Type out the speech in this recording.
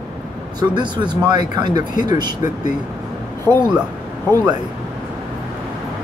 So this was my kind of hiddush that the hole.